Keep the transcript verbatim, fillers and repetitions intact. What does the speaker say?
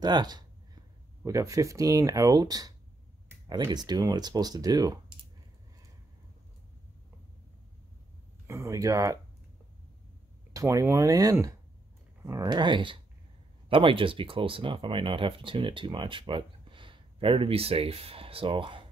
That. We got fifteen out. I think it's doing what it's supposed to do. We got twenty-one in. All right. That might just be close enough. I might not have to tune it too much, but better to be safe. So.